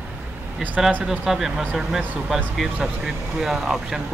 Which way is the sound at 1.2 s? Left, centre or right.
Centre.